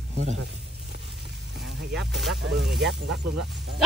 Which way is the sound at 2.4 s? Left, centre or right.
Right.